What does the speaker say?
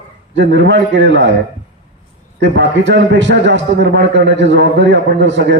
जे निर्माण केलेलं आहे ते बाकीच्यांपेक्षा जास्त निर्माण करण्याची जबाबदारी आपण जर सगळ्यांनी.